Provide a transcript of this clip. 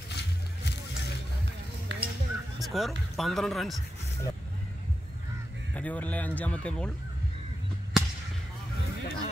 Score 12 runs. ആദ്യ ഓവറിലെ അഞ്ചാമത്തെ ബോൾ.